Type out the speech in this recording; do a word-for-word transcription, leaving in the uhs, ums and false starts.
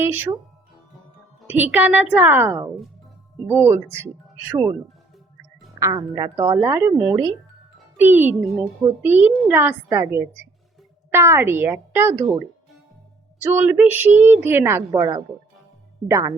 এসো। ঠিকানা চাও? বলছি শোনো, আমরা তলার মোড়ে তিন মুখ তিন রাস্তা গেছে, তারই একটা ধরে চলবে সিধে নাক বরাবর, ডান।